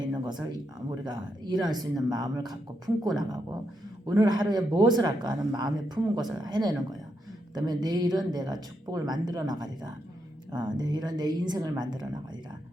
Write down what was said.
있는 것을 우리가 일할 수 있는 마음을 갖고 품고 나가고 오늘 하루에 무엇을 할까 하는 마음에 품은 것을 해내는 거야. 그다음에 내일은 내가 축복을 만들어 나가리라. 내일은 내 인생을 만들어 나가리라.